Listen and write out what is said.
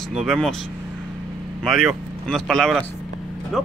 Nos vemos. Mario, unas palabras. No.